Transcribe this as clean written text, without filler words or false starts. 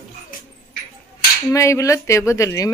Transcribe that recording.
मैं ये लत्ते बदल रही।